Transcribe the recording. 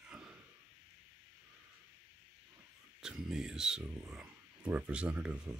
To me, is so representative of